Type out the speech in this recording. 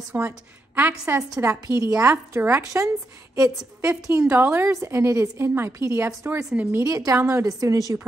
Want access to that PDF directions, it's $15 and it is in my PDF store. It's an immediate download as soon as you